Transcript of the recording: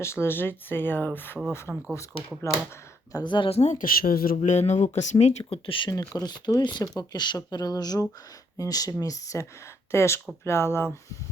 Теж лежить, це я во Франковську купляла. Так, зараз знаєте, що я зроблю? Я нову косметику, то що не користуюся, поки що переложу в інше місце. Теж купляла.